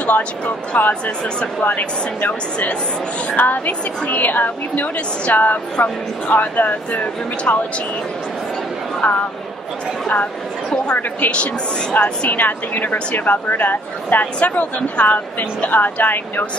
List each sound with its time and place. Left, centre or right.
0.7 s speech: left
9.0 s a woman's voice: left
11.2 s a woman's voice: left
12.2 s speech: left